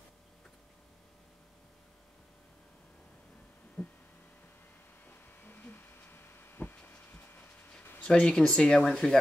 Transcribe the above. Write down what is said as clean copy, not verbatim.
So as you can see, I went through that